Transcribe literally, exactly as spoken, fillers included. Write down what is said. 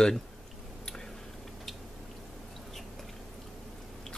Good.